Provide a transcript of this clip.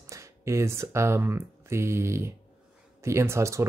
Is the inside sort